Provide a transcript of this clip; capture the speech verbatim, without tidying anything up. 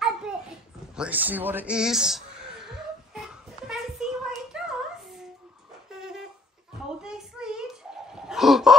Let's see what it is. Let's see what it does. Hold this lead.